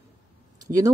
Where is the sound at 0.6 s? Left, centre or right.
Centre.